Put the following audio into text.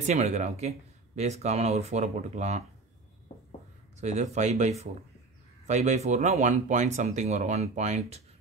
LCM எடுக்கிறேன். Okay, base காமனாக ஒரு ஃபோரை போட்டுக்கலாம். ஸோ இது 5 by 4. 5 by 4னா one point something வரும். One point.